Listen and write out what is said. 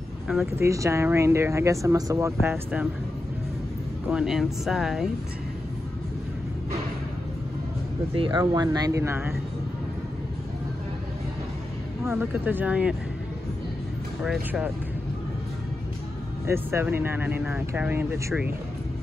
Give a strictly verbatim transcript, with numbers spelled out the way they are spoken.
And look at these giant reindeer. I guess I must have walked past them going inside. But they are one ninety-nine. Oh, look at the giant red truck. It's seventy-nine ninety-nine, carrying the tree.